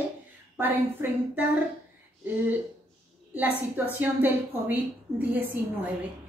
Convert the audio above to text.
Para enfrentar la situación del COVID-19.